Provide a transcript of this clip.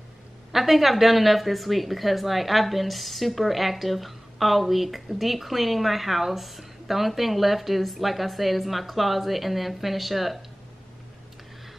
I think I've done enough this week because like I've been super active all week, deep cleaning my house. The only thing left is, like I said, is my closet, and then finish up.